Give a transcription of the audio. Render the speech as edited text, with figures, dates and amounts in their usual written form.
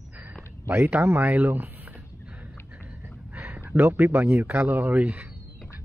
7-8 mile luôn. Đốt biết bao nhiêu calorie.